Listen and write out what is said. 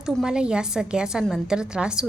तुम्हाला या सगळ्याचा नंतर त्रास.